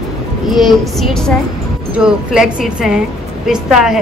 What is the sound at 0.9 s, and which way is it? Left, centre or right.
A woman's voice, centre.